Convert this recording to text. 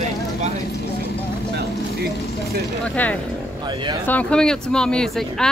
Okay, so I'm coming up to more music.